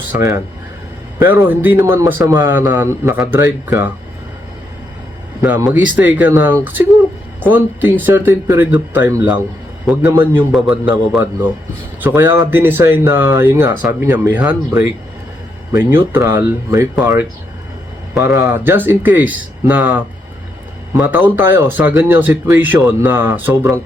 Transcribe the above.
Sasakyan. Pero hindi naman masama na nakadrive ka na mag-stay ka ng siguro konting certain period of time lang. Huwag naman yung babad na babad, no? So kaya nga dinesign na, yun nga, sabi niya may handbrake, may neutral, may park, para just in case na mataon tayo sa ganyang situation na sobrang